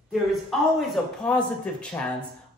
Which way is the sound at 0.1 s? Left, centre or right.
Centre.